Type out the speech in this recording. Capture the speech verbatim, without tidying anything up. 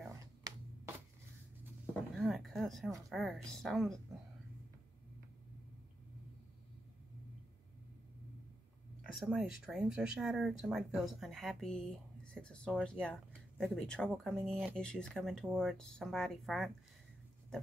Nine of Cups in reverse. Some, somebody's dreams are shattered. Somebody feels unhappy. Six of Swords. Yeah, there could be trouble coming in, issues coming towards somebody. Front. The